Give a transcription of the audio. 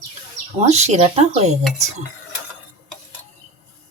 আমার শিরাটা হয়ে গেছে।